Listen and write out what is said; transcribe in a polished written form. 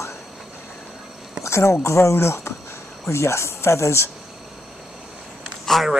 Looking all grown up with your feathers.